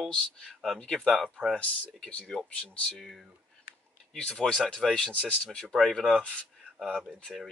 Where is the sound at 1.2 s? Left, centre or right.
Centre.